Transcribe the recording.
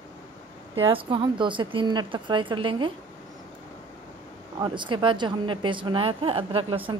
प्याज को हम 2 से 3 मिनट तक फ्राई कर लेंगे। और इसके बाद जो हमने पेस्ट बनाया था अदरक लहसुन।